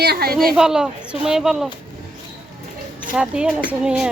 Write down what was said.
তুমি বলো, সুমাইয়া বলো, সাদিয়া না সুমাইয়া?